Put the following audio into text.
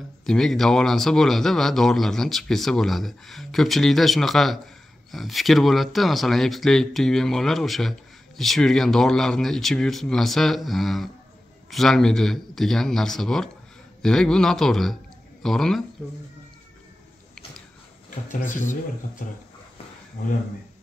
Demak, davolansa bo'ladi va dorilardan chiqib ketsa bo'ladi. Ko'pchilikda shunaqa fikr bo'ladida, masalan, epileptik bemorlar o'sha ichib yurgan dorilarni ichib yurmasa tuzalmaydi degan narsa bor. Demak, bu noto'g'ri. To'g'rimi? Kattarak bor, kattarak. O'ylanmay.